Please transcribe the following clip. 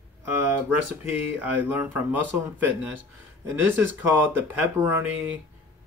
Recipe I learned from Muscle and Fitness, and this is called the pepperoni.